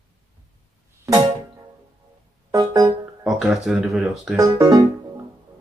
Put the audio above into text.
Okay, that's the end of the video. Stay.